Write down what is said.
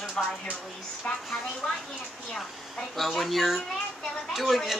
Survive here, Lise. That's how they want you to feel. But if you Well, when you're just hang in there, they'll doing eventually.